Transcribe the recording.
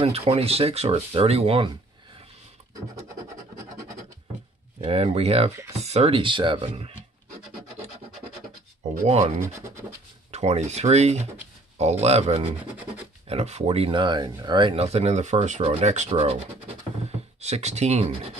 26, or 31. And we have 37, a 1, 23, 11, and a 49. All right, nothing in the first row. Next row, 16,